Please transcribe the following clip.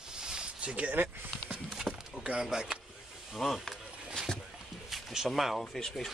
Is he getting it? Or going back? I know. It's a male. It's